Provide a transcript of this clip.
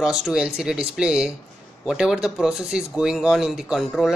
ROS2 LCD display, whatever the process is going on in the controller,